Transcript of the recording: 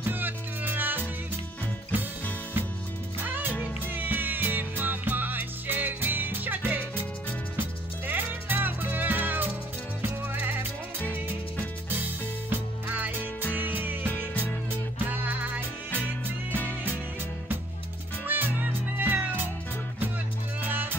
Toute la vie. Haïti, maman chérie, chantez. C'est nan bras ou pou mwen mouri. Haïti, Haïti, mwen renmen ou pou toute la.